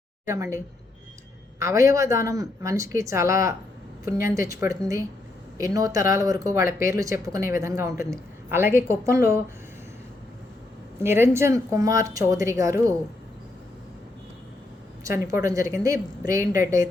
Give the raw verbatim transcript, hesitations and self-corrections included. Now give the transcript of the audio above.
అండి. అవయవ దానం మనిషికి చాలా పుణ్యం తెచ్చిపెడుతుంది. ఎన్నో తరాల వరకు వాళ్ళ పేర్లు చెప్పుకునే విధంగా ఉంటుంది. అలాగే కుప్పంలో నిరంజన్ కుమార్ చౌదరి గారు చనిపోవడం జరిగింది. బ్రెయిన్ డెడ్ అయితే.